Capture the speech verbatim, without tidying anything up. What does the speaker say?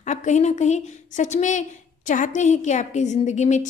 आप कहीं ना कहीं सच में चाहते हैं कि आपकी ज़िंदगी में।